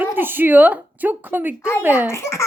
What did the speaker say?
Düşüyor. Çok komik değil mi?